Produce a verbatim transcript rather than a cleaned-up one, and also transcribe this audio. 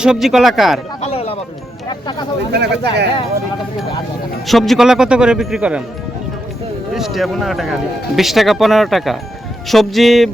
সবজি কলা কার? সবজি কলা কত করে বিক্রি করেন? বিশ টাকা পনেরো টাকা। বিশ টাকা পনেরো টাকা। সবজি।